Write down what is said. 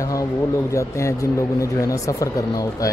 यहाँ वो लोग जाते हैं जिन लोगों ने जो है ना सफ़र करना होता है।